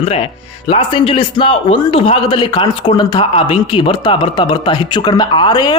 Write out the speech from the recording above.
ಅಂದ್ರೆ ಲಾಸ್ ಏಂಜಲೀಸ್ನ ಒಂದು ಭಾಗದಲ್ಲಿ ಕಾಣಿಸ್ಕೊಂಡಂತಹ ಆ ಬೆಂಕಿ ಬರ್ತಾ ಬರ್ತಾ ಬರ್ತಾ ಹೆಚ್ಚು ಕಡಿಮೆ 6-7